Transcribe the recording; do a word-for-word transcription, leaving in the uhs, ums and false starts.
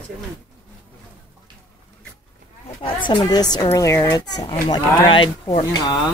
I bought some of this earlier. It's um, like a dried pork.